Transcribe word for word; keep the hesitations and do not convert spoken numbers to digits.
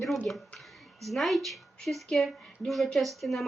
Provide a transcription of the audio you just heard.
Drugie. Znajdź wszystkie duże chesty na.